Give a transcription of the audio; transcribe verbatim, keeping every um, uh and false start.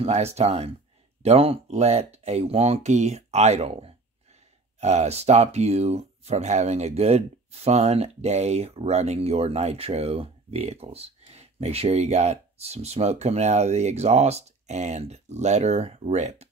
Last time, don't let a wonky idle, uh, stop you from having a good, fun day running your nitro vehicles. Make sure you got some smoke coming out of the exhaust and let her rip.